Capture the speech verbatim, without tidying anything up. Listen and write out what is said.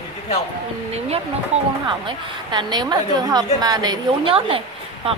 Nếu nhớt nó khô nó hỏng ấy, là nếu mà trường hợp mà để thiếu nhớt này hoặc.